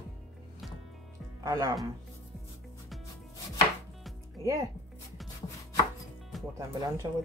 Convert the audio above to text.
And yeah, watermelon chow.